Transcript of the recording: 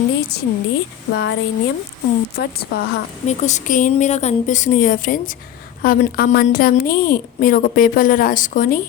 చిండి వారేణ్యం హుం ఫట్ స్వాహ. మీకు స్క్రీన్ మీద కనిపిస్తుంది కదా ఫ్రెండ్స్, ఆ మంత్రంని మీరు ఒక పేపర్లో రాసుకొని.